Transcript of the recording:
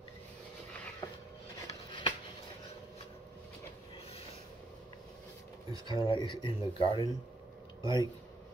It's kind of like it's in the garden, like.